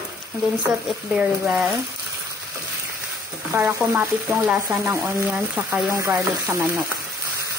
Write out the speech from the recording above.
And then saute it very well para kumapit yung lasa ng onion tsaka yung garlic sa manok.